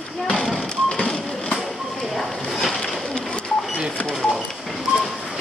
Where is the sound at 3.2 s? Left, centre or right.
Left.